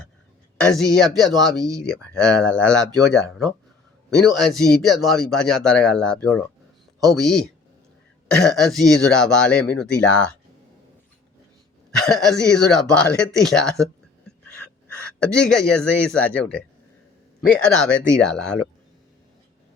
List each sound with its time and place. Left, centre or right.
0.6 s speech: centre
1.5 s speech: centre
1.8 s speech: centre
11.9 s speech: centre
15.0 s speech: centre